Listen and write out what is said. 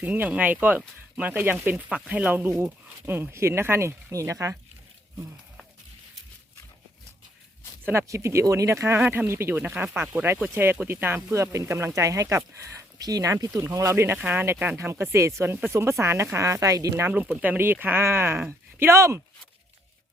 ถึงอย่างไงก็มันก็ยังเป็นฝักให้เราดู เห็นนะคะนี่นะคะ สำหรับคลิปวิดีโอนี้นะคะ ถ้ามีประโยชน์นะคะ ฝากกดไลค์กดแชร์กดติดตามเพื่อเป็นกำลังใจให้กับ พี่น้ำพี่ตุ่นของเราด้วยนะคะ ในการทำเกษตรสวนผสมผสานนะคะไร่ดินน้ำลมฝนแฟมิลี่ค่ะ พี่ลม